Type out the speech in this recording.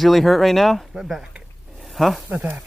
Really hurt right now? My back. Huh? My back.